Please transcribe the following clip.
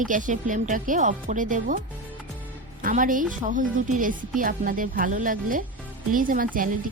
গ্যাসের ফ্লেমটাকে অফ করে দেব। আমার এই সহজ দুটি রেসিপি আপনাদের ভালো লাগলে প্লিজ আমার চ্যানেলটি।